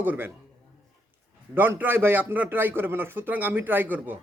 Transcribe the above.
করবেন। Don't try ভাই, আপনারা ট্রাই করবেন না, সুতরাং আমি ট্রাই করব।